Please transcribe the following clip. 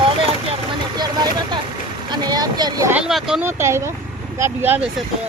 હવે અત્યારે મને તેડવા આવ્યા હતા અને અત્યારે ઈ હાલવા તો નહોતા આવ્યા, ગાડીઓ આવે છે તો.